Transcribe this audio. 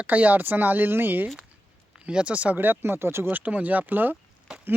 काही अडचण आलेली नाही आहे. याचं सगळ्यात महत्त्वाची गोष्ट म्हणजे आपलं.